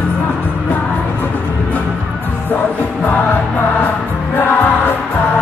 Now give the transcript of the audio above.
ตอนที่ผ่านมาน้ำตา